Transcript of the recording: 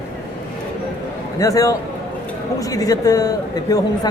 안녕하세요. 홍식이 디저트 대표.